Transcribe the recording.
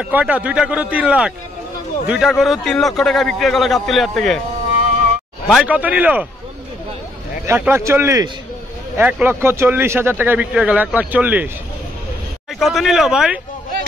কয়টা? দুইটা গরু 3 লাখ, দুইটা গরু 3 লক্ষ টাকা বিক্রি হয়ে গেল গাবতলী হাট থেকে। ভাই কত নিল? 1,40,000, 1,40,000 টাকায় বিক্রি হয়ে গেল, 1,40,000। ভাই কত নিল ভাই?